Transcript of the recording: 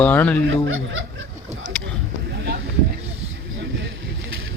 ആണല്ലോ.